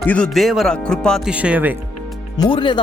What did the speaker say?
ಇದು ದೇವರ ಕೃಪಾತಿಶಯವೇ. ಮೂರನೇದಾಗಿ.